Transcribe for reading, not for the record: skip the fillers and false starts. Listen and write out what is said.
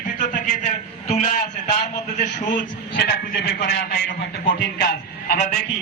ভিতর থেকে যে তুলা আছে তার মধ্যে যে সূচ, সেটা খুঁজে বের করে আনাটা এরকম একটা কঠিন কাজ। আমরা দেখি।